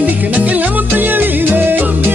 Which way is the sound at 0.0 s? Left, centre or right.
Right.